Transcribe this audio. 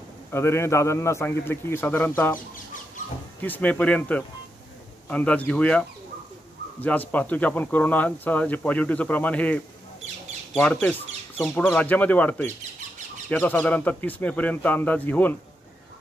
आदरणीय दादांना सांगितलं की साधारणतः 30 मेपर्यंत अंदाज घेऊया. जे आज पाहतो की आपण कोरोनाचा जे पॉझिटिव्हचं प्रमाण हे वाढते, संपूर्ण राज्यामध्ये वाढते, त्याचा साधारणतः 30 मेपर्यंत अंदाज घेऊन.